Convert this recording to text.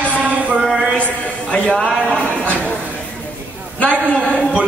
Movers. Ayan. Night move.